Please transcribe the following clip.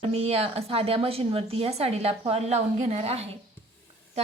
मी या साध्या मशीनवरती या साडीला फॉल लावून घेणार आहे.